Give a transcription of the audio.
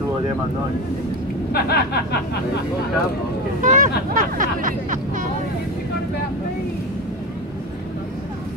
Two of them are not ready to come. Okay. You forgot about me.